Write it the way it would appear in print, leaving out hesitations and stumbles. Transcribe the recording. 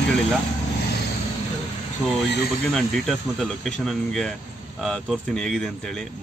ಗಳಿಲ್ಲ. So ಇದ್ರ ಬಗ್ಗೆ ನಾನು ಡೀಟೇಲ್ಸ್ ಮತ್ತು ಲೊಕೇಶನ್ ನಿಮಗೆ ತೋರಿಸ್ತೀನಿ ಹೇಗಿದೆ ಅಂತೇಳಿ.